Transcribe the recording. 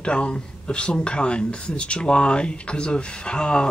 Down of some kind since July because of heart.